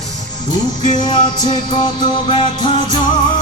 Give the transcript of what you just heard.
বুকে আছে কত ব্যথা।